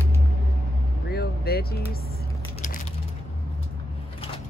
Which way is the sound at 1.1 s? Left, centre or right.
Left.